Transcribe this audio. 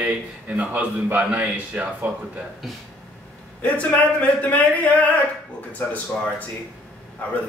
And a husband by night and shit. I fuck with that. It's a man, the myth, the maniac. Wilkins underscore RT. I really